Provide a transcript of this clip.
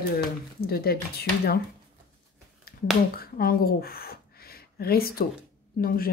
De d'habitude, hein. Donc, en gros, resto. Donc, je